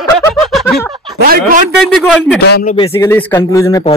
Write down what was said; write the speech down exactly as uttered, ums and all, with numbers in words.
भाई कंटेंट ही कंटेंट। तो हम लोग बेसिकली इस कंक्लूजन में पहुंच।